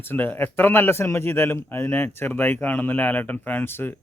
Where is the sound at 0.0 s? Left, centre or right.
Left.